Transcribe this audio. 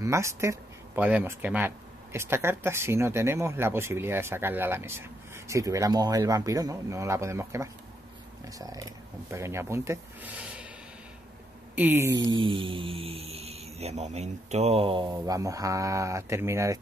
Master podemos quemar esta carta si no tenemos la posibilidad de sacarla a la mesa. Si tuviéramos el vampiro, no la podemos quemar. Ese es un pequeño apunte. Y de momento vamos a terminar.